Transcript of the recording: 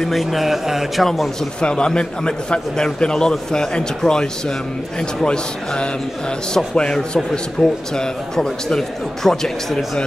Mean channel models that have failed. I meant the fact that there have been a lot of enterprise software support products that have projects that have